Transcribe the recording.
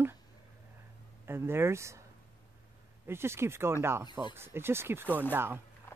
And there's, it just keeps going down, folks. It just keeps going down.